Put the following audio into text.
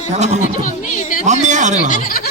Mummy आहे, अरे वा.